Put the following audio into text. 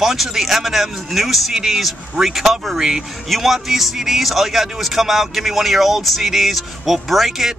Bunch of the Eminem's new CDs, Recovery. You want these CDs? All you gotta do is come out, give me one of your old CDs. We'll break it.